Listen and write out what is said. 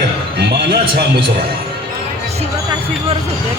मानाचा मुजरा. शिवकाशीवरच होते.